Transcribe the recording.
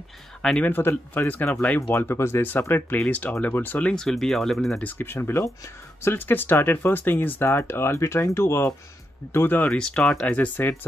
And even for this kind of live wallpapers, there's separate playlist available. So links will be available in the description below. So let's get started. First thing is that I'll be trying to do the restart as I said.